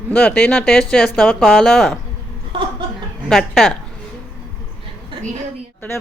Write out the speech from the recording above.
టీనా, taste చేస్తావా? కాలో కట్ట.